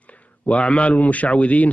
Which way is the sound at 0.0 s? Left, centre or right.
Left.